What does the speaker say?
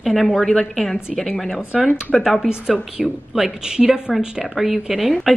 And I'm already like antsy getting my nails done, but that would be so cute. Like cheetah French tip, are you kidding? I